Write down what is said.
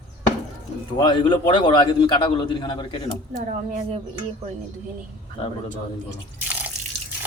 ধোয়া এগুলো পরে করো, আগে তুমি কাটাগুলো তিনখানা করে কেটে নাও। দাঁড়াও, আমি আগে ইয়ে করে নিই, ধুয়ে নিই। তারপরে ধোয়া করো।